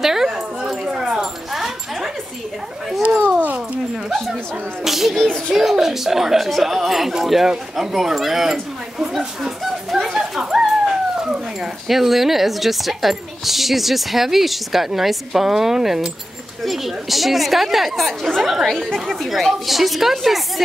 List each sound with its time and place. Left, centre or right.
0.0 s dog: centre
3.0 s dog: right
3.9 s speech: centre
5.1 s child singing: centre
5.5 s speech: centre
11.1 s dog: centre
11.9 s speech: centre